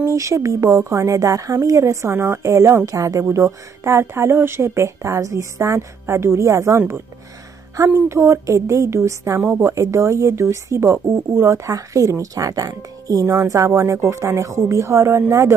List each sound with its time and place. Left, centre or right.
0.0 s a woman's voice: right